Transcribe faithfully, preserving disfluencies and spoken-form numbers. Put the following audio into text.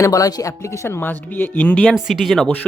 এখানে বলা হয়েছে, application must be a Indian citizen অবশ্যই।